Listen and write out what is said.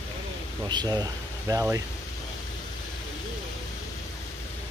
Across the valley.